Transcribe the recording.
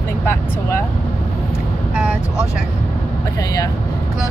Back to where? To Orzech. Okay, yeah. Close.